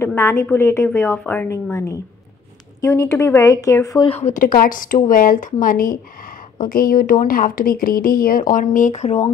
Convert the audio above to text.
manipulative way of earning money. You need to be very careful with regards to wealth, money. Okay, you don't have to be greedy here or make wrong